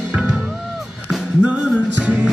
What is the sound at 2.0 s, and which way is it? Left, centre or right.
Music, centre.